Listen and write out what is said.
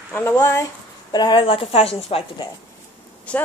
I don't know why, but I had like a fashion spike today. So.